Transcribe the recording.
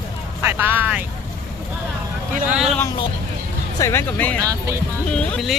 สายใต้ พี่ระวังระวังรถ ใส่แว่นกับแม่ มิลลี่